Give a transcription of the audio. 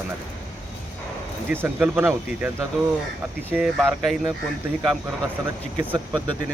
राहणार आहे. जी संकल्पना होती, त्यांचा जो अतिशय बारकाईनं कोणतंही काम करत असताना चिकित्सक पद्धतीने.